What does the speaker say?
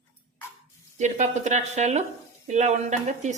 జీడిపప్పు ద్రాక్షలు ఇలా ఉండంగా.